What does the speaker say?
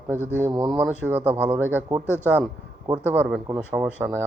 আপনি যদি মন মানসিকতা ভালো রেখে করতে চান, করতে পারবেন, কোনো সমস্যা নাই।